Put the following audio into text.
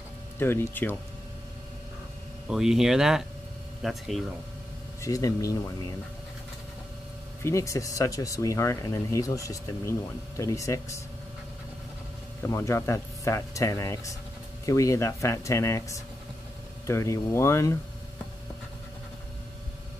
32. Oh, you hear that? That's Hazel. She's the mean one, man. Phoenix is such a sweetheart, and then Hazel's just the mean one. 36. Come on, drop that fat 10x. Can we get that fat 10x? 31.